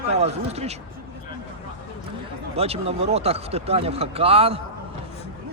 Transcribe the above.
Цікава зустріч. Бачимо на воротах в Титанів Хакан.